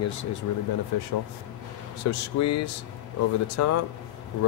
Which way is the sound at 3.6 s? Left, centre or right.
Left.